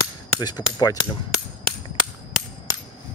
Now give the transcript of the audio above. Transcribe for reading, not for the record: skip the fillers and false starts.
то есть покупателям.